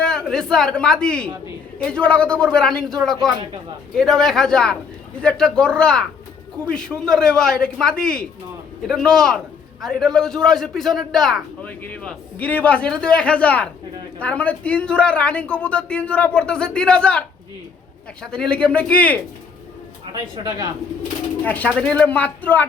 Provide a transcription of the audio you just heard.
Racer, এটা মাদি। মাদি। এই জোড়া কত পড়বে রানিং জোড়াটা কন? 1000। এটাও 1000। এই যে একটা গররা, খুবই সুন্দর রে ভাই, এটা কি মাদি? নর। এটা নর। আর এটার লগে জোড়া হয়েছে পিছনেরটা সবাই গিরিবাস। গিরিবাস, এটা তো 1000। এটা 1000। তার মানে তিন জোড়া রানিং কবুতর, তিন জোড়া পড়তেছে 3000। জি। একসাথে নিলে কেমনে কি? 2800 টাকা। একসাথে নিলে মাত্র।